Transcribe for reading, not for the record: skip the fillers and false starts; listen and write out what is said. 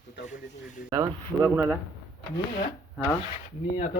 बराबर, तुका कुणाला? मी का? हा. मी आता.